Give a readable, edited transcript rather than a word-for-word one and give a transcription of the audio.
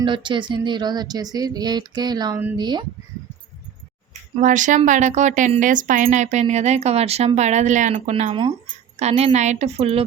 వచ్చేసింది. ఈరోజు వచ్చేసి 8కే ఇలా ఉంది. వర్షం పడక 10 డేస్ పైన అయిపోయింది కదా, ఇక వర్షం పడదులే అనుకున్నాము. కానీ నైట్ ఫుల్.